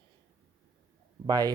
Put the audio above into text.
ใบ